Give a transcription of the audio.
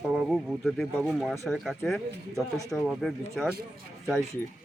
বাবু, বুদ্ধদেব বাবু মহাশয়ের কাছে যথেষ্টভাবে বিচার চাইছি।